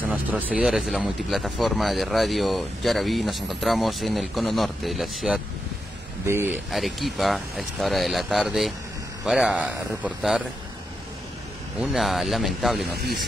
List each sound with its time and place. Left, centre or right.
0.1 s speech: centre
6.7 s speech: centre
11.8 s speech: centre
12.9 s speech: right